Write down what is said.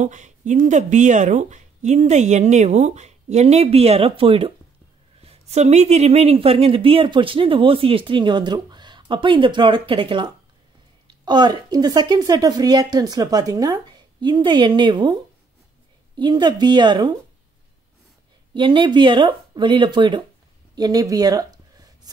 இந்த பிஆரும் இந்த என்ஏவும் என்ஏபிஆராக போயிடும். ஸோ மீதி ரிமைனிங் பாருங்கள், இந்த பிஆர் போச்சுன்னா இந்த OCH3 இங்கே வந்துடும். அப்போ இந்த ப்ராடக்ட் கிடைக்கலாம். ஆர் இந்த second set of ரியாக்டன்ஸில் பார்த்தீங்கன்னா இந்த என்ஏவும் இந்த பிஆரும் என்ஏபிஆராக வெளியில் போயிடும், என்ஏபிஆராக.